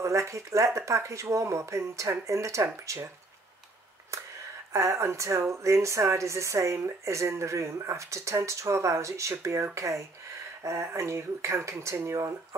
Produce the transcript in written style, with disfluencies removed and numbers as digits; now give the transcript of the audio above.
Let the package warm up in the temperature until the inside is the same as in the room. After 10 to 12 hours it should be okay, and you can continue on.